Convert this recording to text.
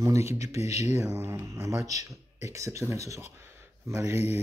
Mon équipe du PSG, un match exceptionnel ce soir. Malgré